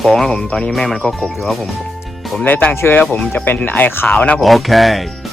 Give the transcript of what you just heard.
ฟองนะผมตอนนี้แม่มันก็กกอยู่ครับผม ผมได้ตั้งชื่อแล้วผมจะเป็นไอ้ขาวนะผม Okay.